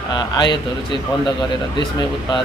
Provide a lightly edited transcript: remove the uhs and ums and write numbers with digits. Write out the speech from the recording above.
आयातहरू चाहिँ बन्द गरेर देशमै उत्पादन।